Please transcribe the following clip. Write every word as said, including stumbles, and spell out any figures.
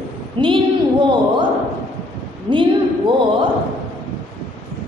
நின் ஓர் நின் ஓர்.